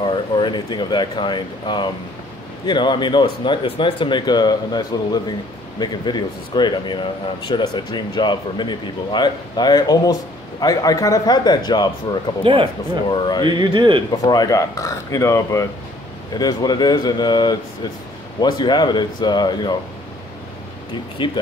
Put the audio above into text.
Or anything of that kind. You know, I mean, no, it's nice to make a nice little living making videos. It's great. I mean, I'm sure that's a dream job for many people. I kind of had that job for a couple months before You did. Before I got, you know, but it is what it is, and it's once you have it, it's you know, keep that.